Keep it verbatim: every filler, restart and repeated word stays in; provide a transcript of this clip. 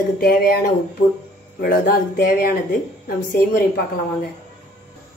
அதுக்கு தேவையான உப்பு, இவ்வளோதான் அதுக்கு தேவையானது. நம்ம செய்முறை பார்க்கலாம் வாங்க.